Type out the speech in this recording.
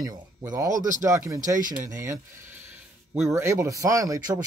With all of this documentation in hand, we were able to finally troubleshoot.